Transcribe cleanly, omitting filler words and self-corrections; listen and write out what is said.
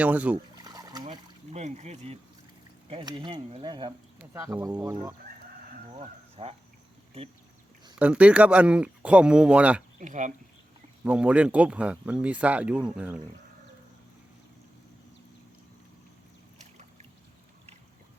ยังบ่ทันสูบ ผมว่าเบิ่งคือสิใกล้สิแห้งไปแล้วครับ มันซาขับบางคนบ่ บ่สะติด อันติดกับอันข้อหมูบ่นะ ครับ หม่องหมูเลี้ยงกบฮะ มันมีสระอยู่นั่น